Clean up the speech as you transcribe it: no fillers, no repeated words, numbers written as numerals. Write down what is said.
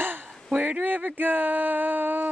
Where'd River go?